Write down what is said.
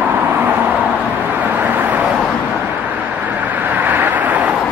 (no speech)